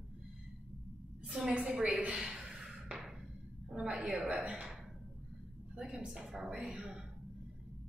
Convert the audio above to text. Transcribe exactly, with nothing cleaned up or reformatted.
This one makes me breathe. I don't know about you, but I feel like I'm so far away, huh?